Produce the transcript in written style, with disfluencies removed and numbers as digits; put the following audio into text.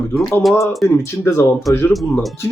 Bir durum. Ama benim için dezavantajları bunlar. İkinci